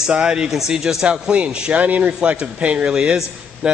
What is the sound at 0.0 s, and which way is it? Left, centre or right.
A man's voice, centre.